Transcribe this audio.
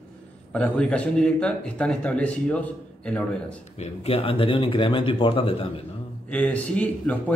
Para adjudicación directa están establecidos en la ordenanza. Bien, que han tenido un incremento importante también, ¿no? Sí, los puestos.